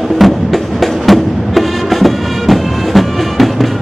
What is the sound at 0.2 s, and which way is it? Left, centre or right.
Music, centre.